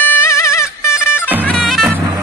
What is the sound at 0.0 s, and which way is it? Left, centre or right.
Music, left.